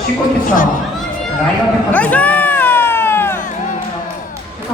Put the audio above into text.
19차 라이언. 나이스!